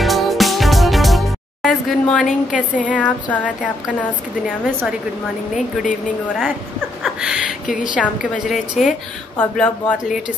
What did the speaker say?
Good morning, कैसे हैं आप? स्वागत है आपका नाज की दुनिया में। Sorry, good morning नहीं, गुड इवनिंग हो रहा है क्योंकि शाम के बज रहे 6 और ब्लॉग बहुत लेट।